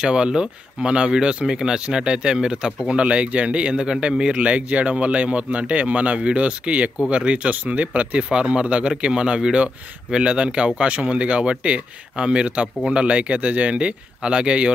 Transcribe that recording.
వాళ్ళు మన వీడియోస్ మీకు నచ్చినట్టయితే మీరు తప్పకుండా లైక్ చేయండి. ఎందుకంటే మీరు లైక్ చేయడం వల్ల ఏమవుతుందంటే మన వీడియోస్కి ఎక్కువగా రీచ్ వస్తుంది. ప్రతి ఫార్మర్ దగ్గరికి మన వీడియో వెళ్ళేదానికి అవకాశం ఉంది కాబట్టి మీరు తప్పకుండా లైక్ అయితే చేయండి. అలాగే.